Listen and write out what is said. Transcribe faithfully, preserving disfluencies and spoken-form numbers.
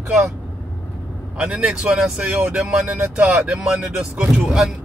And the next one I say, yo, them man in the talk, them man they just go through. And